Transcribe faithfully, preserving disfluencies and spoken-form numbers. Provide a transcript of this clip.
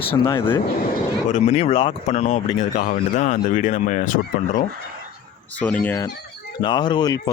தான் இது. ஒரு மினி விளாக் பண்ணணும் அப்படிங்கிறதுக்காக வேண்டி தான் அந்த வீடியோ நம்ம ஷூட் பண்ணுறோம். ஸோ நீங்கள் நாகர்கோவில்.